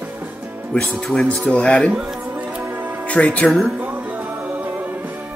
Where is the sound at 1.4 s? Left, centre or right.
Centre.